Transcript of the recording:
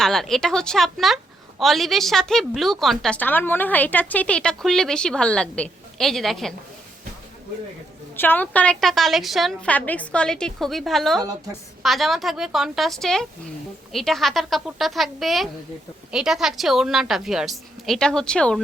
Colour. এটা হচ্ছে আপনার অলিভের সাথে ব্লু কন্ট্রাস্ট। আমার মনে হয় এটার চাইতে এটা খুললে বেশি ভালো লাগবে। এই যে দেখেন, চমৎকার একটা collection, fabrics quality খুবই ভালো। পাজামা থাকবে কন্ট্রাস্টে, এটা হাতার কাপড়টা থাকবে, এটা থাকছে ওড়নাটা ভিউয়ার্স, এটা হচ্ছে ওড়না।